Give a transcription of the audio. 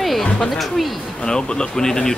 Rain up on the tree. I know, but look, we need a new